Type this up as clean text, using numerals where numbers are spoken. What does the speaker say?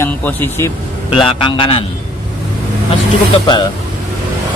Yang posisi belakang kanan masih cukup tebal.